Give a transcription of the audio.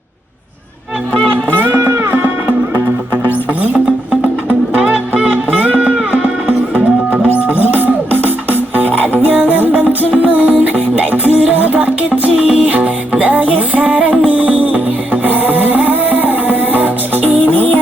안녕, 한 번쯤은 날 들어봤겠지. 너의 사랑이 이미.